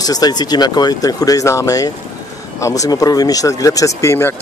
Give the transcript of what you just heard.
Se tady cítím jako ten chudej známej a musím opravdu vymýšlet, kde přespím, jak.